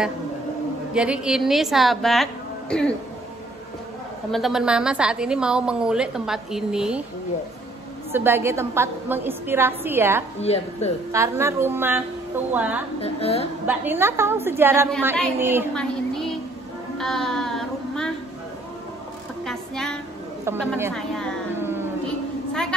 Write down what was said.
Jadi ini sahabat, teman-teman Mama saat ini mau mengulik tempat ini sebagai tempat menginspirasi ya. Iya, betul. Karena rumah tua. Mbak Nina tahu sejarah rumah ini. Rumah ini rumah bekasnya teman saya. Jadi saya